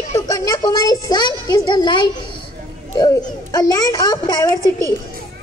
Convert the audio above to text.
To Kanyakumari sun kissed the light, a land of diversity.